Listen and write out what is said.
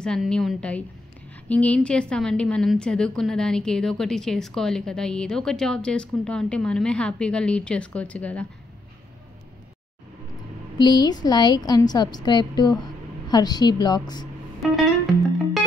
అన్నీ ఉంటాయి. ఇంకేం చేస్తామండి మనం, చదువుకున్న దానికి ఏదో ఒకటి చేసుకోవాలి కదా. ఏదో ఒక జాబ్ చేసుకుంటా ఉంటే మనమే హ్యాపీగా లీడ్ చేసుకోవచ్చు కదా. Please like and subscribe to Harshi Blogs.